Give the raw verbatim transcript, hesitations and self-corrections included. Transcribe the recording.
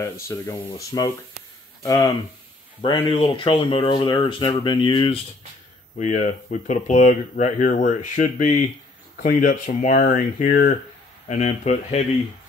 Instead of going with smoke. Um, brand new little trolling motor over there. It's never been used. We, uh, we put a plug right here where it should be, cleaned up some wiring here, and then put heavy